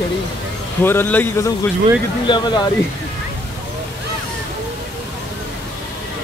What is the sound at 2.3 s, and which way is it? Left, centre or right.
Speech, centre.